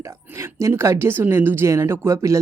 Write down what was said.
నేను కట్ చేసి ఉన్న ఎందుకు చేయనంటే ఒకవేళ పిల్లలు.